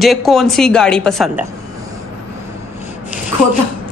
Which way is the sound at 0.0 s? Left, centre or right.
Centre.